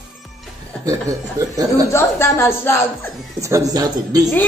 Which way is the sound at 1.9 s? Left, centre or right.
Centre.